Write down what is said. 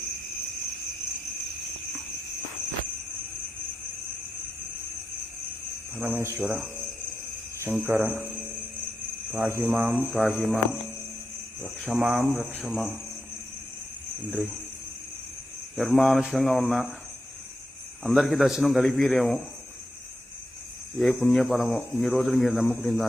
పరమేశ్వర శంకర పాహిమాం పాహిమాం రక్షమాం రక్షమాం. తండ్రి, నిర్మానుష్యంగా ఉన్న అందరికీ దర్శనం కలిపిరేమో, ఏ పుణ్యఫలమో ఇన్ని రోజులు మీరు నమ్ముకుని.